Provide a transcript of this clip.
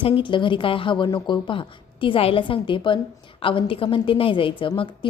सांगितलं घरी काय हवं नको पहा. ती जायला सांगते, पण अवंतिका म्हणते नाही जायचं. मग ती.